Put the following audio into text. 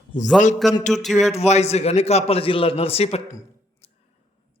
Welcome to TV8 Vizag, Anakapalli జిల్లా నర్సీపట్నం.